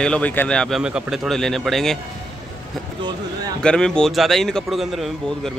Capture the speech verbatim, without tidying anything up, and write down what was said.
देख लो भाई, कह रहे हैं यहाँ पे हमें कपड़े थोड़े लेने पड़ेंगे, गर्मी बहुत ज़्यादा है, इन कपड़ों के अंदर हमें बहुत गर्मी।